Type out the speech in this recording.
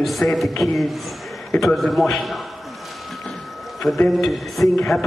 You said the kids, it was emotional for them to sing happy.